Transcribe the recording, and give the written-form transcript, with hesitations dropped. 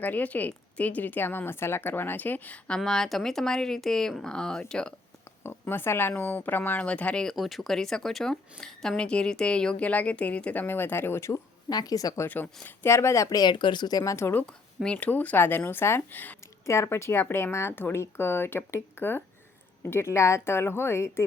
કરીએ છીએ તે જ રીતે આમાં મસાલા કરવાના છે. આમાં તમે તમારી રીતે મસાલાનું પ્રમાણ વધારે ઓછું કરી શકો છો. તમને જે રીતે યોગ્ય લાગે તે રીતે તમે વધારે ઓછું નાખી શકો છો. ત્યારબાદ આપણે એડ કરીશું તેમાં થોડુંક મીઠું સ્વાદ અનુસાર. ત્યાર પછી આપણે એમાં થોડીક ચપટીક જેટલા તલ હોય તે.